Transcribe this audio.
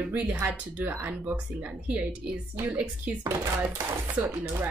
Really had to do an unboxing, and here it is. You'll excuse me, I was so in a rush.